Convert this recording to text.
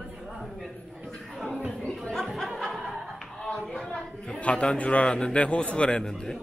바다인 줄 알았는데 호수가 랬는데.